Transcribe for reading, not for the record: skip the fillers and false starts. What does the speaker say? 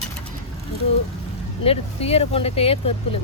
ಇದು ನೆಡ್ ತುಯ್ಯರ ಪೊಂಡಕ್ಕೆ ಏತ್ ತುಲೆ.